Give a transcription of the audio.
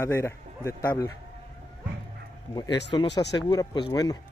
Madera, de tabla. Esto nos asegura, pues bueno,